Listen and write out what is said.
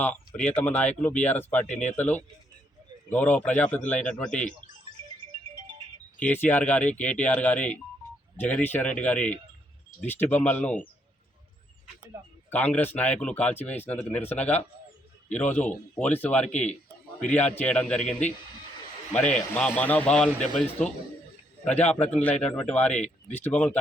ప్రియతమ నాయకులు, BRS party నేతలు, గౌరవ ప్రజాప్రతినిధులైనటువంటి కేసీఆర్ గారి, కేటీఆర్ గారి, జగదీశ్వర్ రెడ్డి గారి దిష్టి బొమ్మలను కాంగ్రెస్ నాయకులు కాల్చివేసినందుకు నిరసనగా ఈరోజు పోలీసు వారికి ఫిర్యాదు చేయడం జరిగింది. మరి మా మనోభావాలను దెబ్బతీస్తూ ప్రజాప్రతినిధులైనటువంటి వారి దిష్టిబొమ్మలు.